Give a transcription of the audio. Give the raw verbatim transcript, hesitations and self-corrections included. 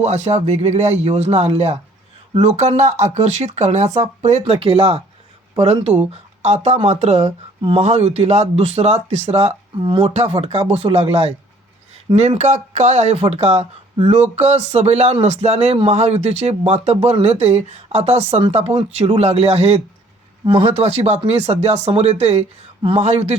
अशा वेगवेगळ्या योजना आणल्या, लोकांना आकर्षित करण्याचा प्रयत्न केला, परंतु आता मात्र महायुतीला दुसरा तिसरा मोठा फटका बसू लागला आहे. नेमका काय आहे फटका? लोकसभेला नसल्याने महायुतीचे मातब्बर नेते आता संतापून चिडू लागले आहेत. महत्त्वाची बातमी सध्या समोर येते. महायुती.